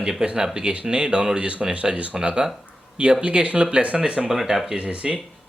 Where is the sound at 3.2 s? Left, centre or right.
Right.